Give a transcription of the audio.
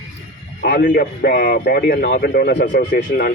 All India Body and Organ Donors Association.